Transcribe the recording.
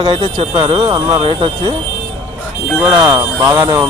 అయితే చెప్పారు అన్న రేట్ వచ్చి. ఇది కూడా బాగానే ఉంది.